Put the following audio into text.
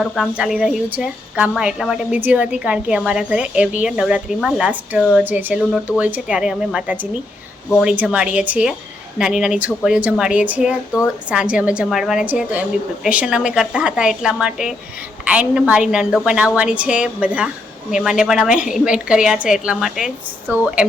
કામ ચાલી રહ્યું છે. કામમાં એટલા માટે બિઝી હતી કારણ કે અમારા ઘરે એવરી યર નવરાત્રિમાં લાસ્ટ જે છેલ્લું નોરતું હોય છે ત્યારે અમે માતાજીની ગોવણી જમાડીએ છીએ, નાની નાની છોકરીઓ જમાડીએ છીએ. તો સાંજે અમે જમાડવાના છીએ, તો એમની પ્રિપરેશન અમે કરતા હતા એટલા માટે. એન્ડ મારી નણંદો પણ આવવાની છે, બધા મહેમાનને પણ અમે ઇન્વાઇટ કર્યા છે એટલા માટે. સો એમ.